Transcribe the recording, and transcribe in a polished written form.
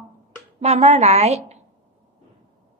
慢慢来。